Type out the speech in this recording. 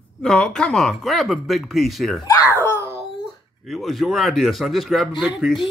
No, come on. Grab a big piece here. No! It was your idea, son. Just grab a big piece.